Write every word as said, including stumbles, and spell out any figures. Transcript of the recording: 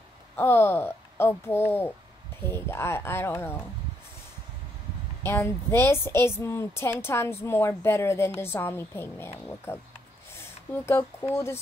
Uh, a bull pig. I, I don't know. And this is ten times more better than the zombie pigman. Look how, look how cool this.